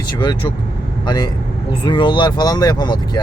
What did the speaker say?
İçi böyle çok hani uzun yollar falan da yapamadık yani.